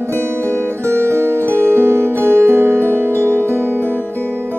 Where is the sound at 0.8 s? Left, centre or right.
Right.